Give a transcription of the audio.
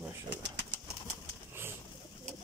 Maşallah.